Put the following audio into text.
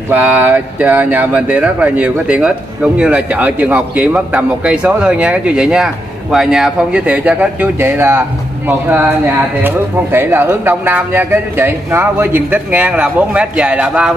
Và nhà mình thì rất là nhiều cái tiện ích, cũng như là chợ, trường học chỉ mất tầm 1 cây số thôi nha các chú chị nha. Và nhà Phong giới thiệu cho các chú chị là một nhà thì hướng phong thủy là hướng đông nam nha các chú chị. Nó với diện tích ngang là 4 m, dài là 3.